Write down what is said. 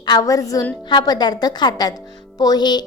आवर्जून हा पदार्थ खातात. पोहे.